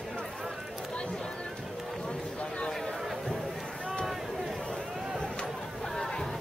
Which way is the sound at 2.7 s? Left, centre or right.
Centre.